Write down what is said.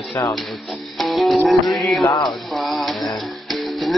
Sound. It's pretty loud and.